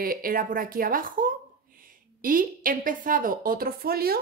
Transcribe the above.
Era por aquí abajo y he empezado otro folio.